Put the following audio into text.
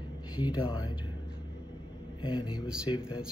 He died, and he was saved that.